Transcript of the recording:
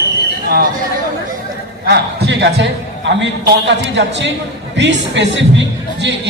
হ্যাঁ, ঠিক আছে, আমি তোর কাছেই যাচ্ছি। বি স্পেসিফিক যে।